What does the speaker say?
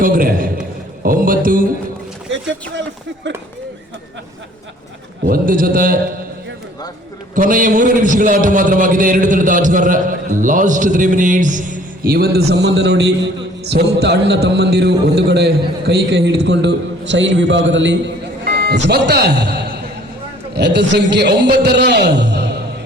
ಹೋಗ್ರೆ 9-1 ಜೊತೆ. ಕೊನೆಯ 3 ನಿಮಿಷಗಳ ಆಟ ಮಾತ್ರವಾಗಿದೆ. ಎರಡು ತಂಡದ ಆಟಗಾರರ ಲಾಸ್ಟ್ 3 ಮಿನಿಟ್ಸ್. ಈ ಒಂದು ಸಂಬಂಧ ನೋಡಿ, ಸ್ವಂತ ಅಣ್ಣ ತಮ್ಮಂದಿರು ಒಂದು ಕಡೆ ಕೈ ಕೈ ಹಿಡಿದುಕೊಂಡು ಚೈನ್ ವಿಭಾಗದಲ್ಲಿ. ಮತ್ತೆ ಸಂಖ್ಯೆ 9ರ.